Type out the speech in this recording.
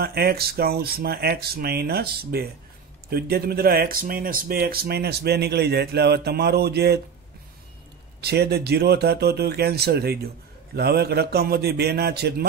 X કૌંસમાં x minus બે. તો વિદ્યાર્થી મિત્રો, એક્સ માઇનસ બે, એક્સ માઇનસ બે નીકળી જાય, એટલે હવે તમારો જે છેદ 0 થતો તો કેન્સલ થઈ ગયો. એટલે હવે રકમ વધી બેના છેદમાં.